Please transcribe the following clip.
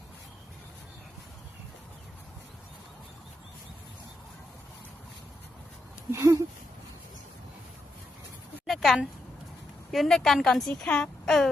ด้วยกัน ยืนด้วยกันก่อนสิครับ เออ